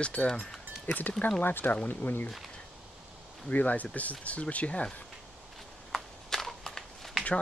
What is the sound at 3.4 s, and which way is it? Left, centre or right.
Speech, left.